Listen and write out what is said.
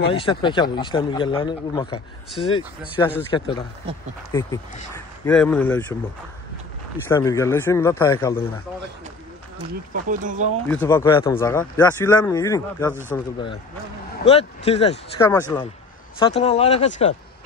Ishlatmak bu, ishlab yurganlarni urmoqqa. Sizni yoshingiz kattadan. Yine bunlar uchun bu. Ishlab yurganlar uchun bunda tayoq oldim yine. YouTube'a qo'ydingizmi? YouTube'a qo'yatimiz ag'a. Yaxshi yurlarmi? Yuring. Yozilsin qilib. Voy, tezlash, chiqar mashinalarni. Sotilganlar anaqa chiqar.